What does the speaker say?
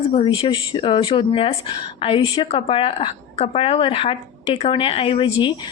भविष्य शोधल्यास आयुष्य कपाळावर हात टेकवण्याऐवजी.